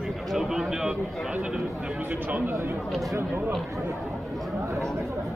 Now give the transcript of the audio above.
Ja, weiß ich nicht. Der muss jetzt schauen, dass er.